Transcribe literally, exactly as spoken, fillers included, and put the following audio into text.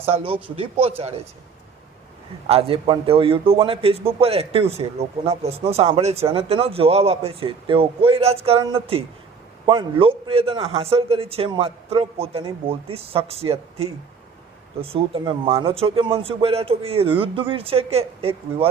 લોક સુધી પહોંચાડે છે. આજે પણ તેઓ યુટ્યુબ અને ફેસબુક પર એક્ટિવ છે, લોકોના પ્રશ્નો સાંભળે છે અને તેનો જવાબ આપે છે. તેઓ કોઈ રાજકારણ નથી, પણ લોકપ્રિયતાના હાંસલ કરી છે માત્ર પોતાની બોલતી શખ્સિયતથી. તો શું તમે માનો છો કે મનસુખભાઈ રાઠોડ એ યુદ્ધવીર છે કે એક વિવાદ?